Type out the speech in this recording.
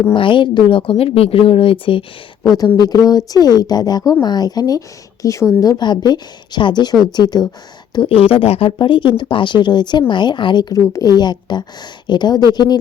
মায়ের দু রকমের বিগ্রহ রয়েছে। প্রথম বিগ্রহ হচ্ছে এইটা, দেখো মা এখানে কি সুন্দরভাবে সাজে সজ্জিত। তো এইটা দেখার পরেই কিন্তু পাশে রয়েছে মায়ের আরেক রূপ, এই একটা, এটাও দেখে নিলাম।